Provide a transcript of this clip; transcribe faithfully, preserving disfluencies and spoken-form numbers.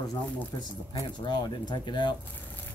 I don't know if this is the pants or all. I didn't take it out.